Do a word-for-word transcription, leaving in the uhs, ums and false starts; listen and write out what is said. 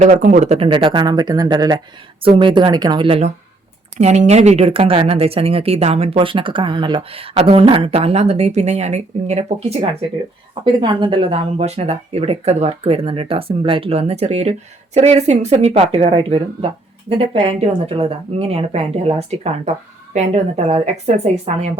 വർക്കും കൊടുത്തിട്ടുണ്ട് കേട്ടോ. കാണാൻ പറ്റുന്നുണ്ടല്ലോ അല്ലേ? സൂം ചെയ്ത് കാണിക്കണോ? ഇല്ലല്ലോ. ഞാൻ ഇങ്ങനെ വീഡിയോ എടുക്കാൻ കാരണം എന്താ വെച്ചാൽ നിങ്ങൾക്ക് ഈ ദാമൻ പോർഷനൊക്കെ കാണണമല്ലോ, അതുകൊണ്ടാണ് കേട്ടോ. അല്ലാന്നുണ്ടെങ്കിൽ പിന്നെ ഞാൻ ഇങ്ങനെ പൊക്കിച്ച് കാണിച്ചിട്ട് വരും. അപ്പോൾ ഇത് കാണുന്നുണ്ടല്ലോ, ദാമൻ പോർഷൻ ഇതാ ഇവിടെയൊക്കെ അത് വർക്ക് വരുന്നുണ്ട് കേട്ടോ. സിമ്പിളായിട്ടുള്ള വന്ന് ചെറിയൊരു ചെറിയൊരു SIM semi party wear ആയിട്ട് വരും. ഇതാ ഇതിന്റെ പാൻറ് വന്നിട്ടുള്ളതാ ഇങ്ങനെയാണ്. പാൻറ് എലാസ്റ്റിക് ആണ് കേട്ടോ. പാൻറ് വന്നിട്ടുള്ളത് എക്സൽ സൈസ് ആണ് ഞാൻ.